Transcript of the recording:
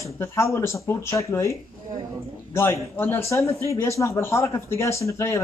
تتحول ل support شكله إيه؟ Guided. قلنا ال symmetry بيسمح بالحركة في اتجاه ال symmetry.